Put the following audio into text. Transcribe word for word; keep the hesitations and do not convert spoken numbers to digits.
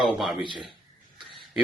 આવી છે.